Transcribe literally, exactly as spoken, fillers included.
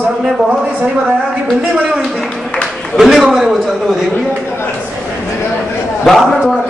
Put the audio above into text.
Sir ने बहुत ही सही बताया कि बिल्ली मरी हुई थी, बिल्ली को मैंने वो चलते हुए देख लिया। बाद में थोड़ा।